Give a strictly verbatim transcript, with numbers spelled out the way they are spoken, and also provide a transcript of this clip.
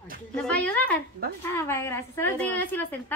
¿Nos va a ayudar? Ah, vaya, gracias. Solo les digo yo si lo sentamos.